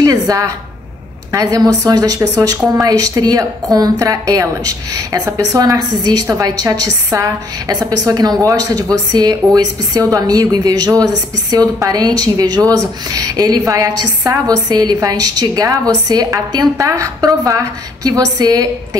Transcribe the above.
Utilizar as emoções das pessoas com maestria contra elas. Essa pessoa narcisista vai te atiçar, essa pessoa que não gosta de você, ou esse pseudo amigo invejoso, esse pseudo parente invejoso, ele vai atiçar você, ele vai instigar você a tentar provar que você tem